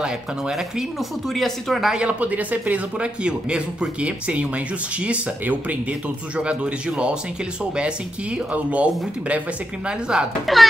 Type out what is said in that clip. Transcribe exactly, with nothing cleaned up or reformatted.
Época não era crime, no futuro ia se tornar e ela poderia ser presa por aquilo. Mesmo porque seria uma injustiça eu prender todos os jogadores de LoL sem que eles soubessem que o LoL muito em breve vai ser criminalizado.